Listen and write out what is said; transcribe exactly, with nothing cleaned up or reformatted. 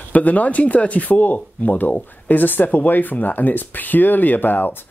But the nineteen thirty-four model is a step away from that, and it's purely about